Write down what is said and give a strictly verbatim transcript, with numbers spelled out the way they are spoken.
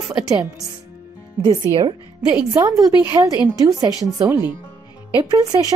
Attempts. This year, the exam will be held in two sessions only. April session.